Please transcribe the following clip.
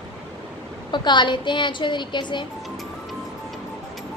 पका लेते हैं अच्छे तरीके से।